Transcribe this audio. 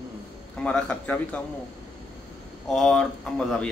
हमारा ख़र्चा भी कम हो और हम मज़ा भी।